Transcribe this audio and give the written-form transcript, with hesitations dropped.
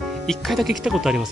一回だけ来たことあります。